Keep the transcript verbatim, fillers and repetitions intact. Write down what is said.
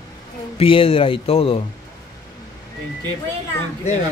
Piedra y todo. ¿En qué?